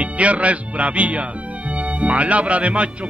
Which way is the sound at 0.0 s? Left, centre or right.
Right.